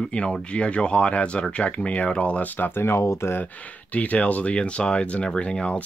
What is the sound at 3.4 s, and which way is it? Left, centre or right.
Speech, left.